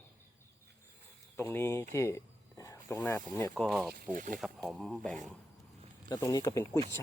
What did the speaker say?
ตรงนี้ที่ ตรงหน้าผมเนี่ยก็ปลูกนี่ครับหอมแบ่ง แล้วตรงนี้ก็เป็นกุ้ยช่